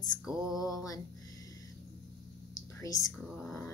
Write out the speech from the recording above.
School and preschool.